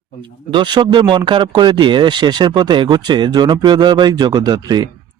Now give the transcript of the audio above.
দর্শকদের মন খারাপ করে দিয়ে শেষের পথে এগোচ্ছে জনপ্রিয় ধারাবাহিক জগদ্ধাত্রী।